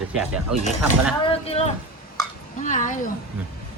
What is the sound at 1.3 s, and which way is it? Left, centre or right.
Speech, centre.